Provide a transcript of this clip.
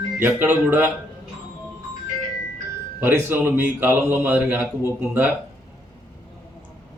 ఎక్కడ కూడా పరిశ్రమలు మీ కాలంలో మాదిరి వెనక్కిపోకుండా.